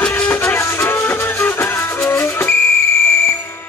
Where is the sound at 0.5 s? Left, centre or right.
Left.